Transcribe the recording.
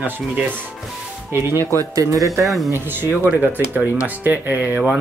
のシミです。襟ね、こうやって濡れたようにね、皮脂汚れがついておりまして、ワン